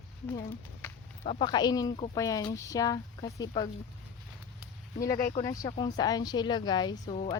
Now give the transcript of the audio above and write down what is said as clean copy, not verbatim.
Yan. Papakainin ko pa yan siya. Kasi pag nilagay ko na siya kung saan siya ilagay, so.